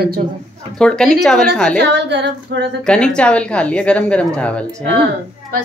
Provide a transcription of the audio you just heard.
थोड़ा कनिक चावल खा ले, चावल गरम थोड़ा सा कनिक चावल खा लिया, गरम गरम चावल से है ना।